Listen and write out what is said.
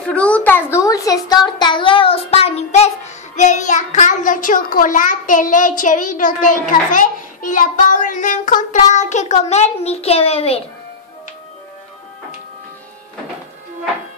Frutas, dulces, tortas, huevos, pan y pez. Bebía caldo, chocolate, leche, vino, té y café, y la pobre no encontraba qué comer ni qué beber.